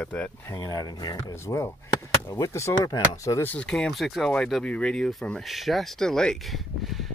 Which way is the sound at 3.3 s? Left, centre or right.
Left.